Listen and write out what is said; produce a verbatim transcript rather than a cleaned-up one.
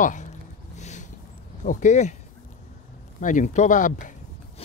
Oké. Megyünk tovább.